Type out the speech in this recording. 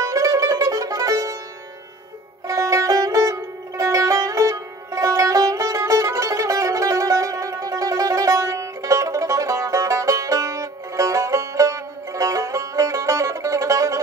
(no speech)